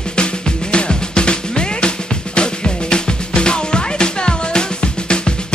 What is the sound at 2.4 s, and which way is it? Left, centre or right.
Music, left.